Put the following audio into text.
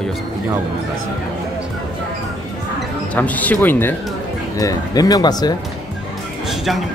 여기서 구경하고 있는 것 같습니다. 잠시 쉬고 있네. 네, 몇 명 봤어요? 시장님.